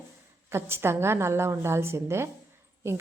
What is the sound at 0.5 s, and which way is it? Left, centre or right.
A woman's voice, right.